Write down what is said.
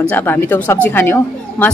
भन्छ। अब हामी त सब्जी खाने हो। मासु।